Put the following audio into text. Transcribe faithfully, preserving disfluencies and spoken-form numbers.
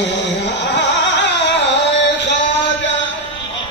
Khwaja.